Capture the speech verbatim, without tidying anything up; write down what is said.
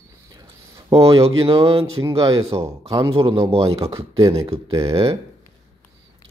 어, 여기는 증가해서 감소로 넘어가니까 극대네, 극대.